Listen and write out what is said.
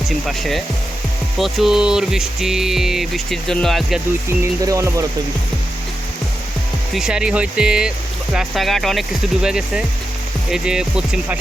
পশ্চিম পাশে প্রচুর বৃষ্টি, বৃষ্টির জন্য আজকে 2-3 দিন ধরে অনবরত বৃষ্টি। ফিশারি হইতে রাস্তাঘাট অনেক কিছু ডুবে গেছে। এই যে পশ্চিম পাশে।